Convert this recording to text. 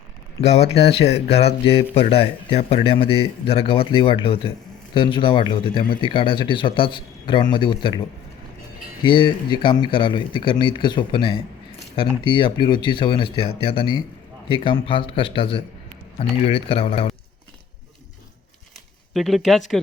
गावातल्या घरात जे परडा आहे त्या परड्यामध्ये जरा गवत लई वाढलं होतं, तणसुद्धा वाढलं होतं. त्यामुळे ते काढायसाठी स्वतःच ग्राउंडमध्ये उतरलो. हे जे काम मी करालो आहे ते करणं इतकं सोपं नाही, कारण ती आपली रोजची सवय नसते. त्यात आणि हे काम फास्ट कष्टाचं आणि वेळेत करावं लागतं. तिकडे कॅच कर.